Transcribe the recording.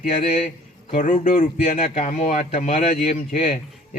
અત્યારે કરોડો રૂપિયાના કામો આ તમારા જ એમ છે.